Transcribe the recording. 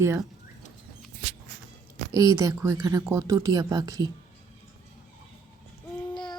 এই দেখো এখানে কত টিয়া পাখি।